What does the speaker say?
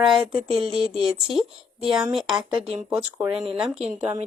কড়াইতে তেল দিয়ে দিয়েছি, দিয়ে আমি একটা ডিম পোচ করে নিলাম, কিন্তু আমি